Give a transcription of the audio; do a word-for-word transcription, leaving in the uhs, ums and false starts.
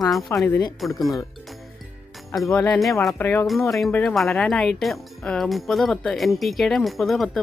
സാഫാണ് ഇതിന് കൊടുക്കുന്നത്. അതുപോലെ തന്നെ വളപ്രയോഗം എന്ന് പറയുമ്പോൾ വളരാനായിട്ട് മുപ്പത് പത്ത് എൻ പി കെയുടെ മുപ്പത് പത്ത്.